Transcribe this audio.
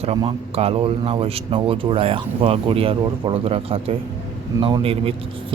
યાત્રામાં કાલોલના વૈષ્ણવો જોડાયા. વાઘોડિયા રોડ, વડોદરા ખાતે નવનિર્મિત.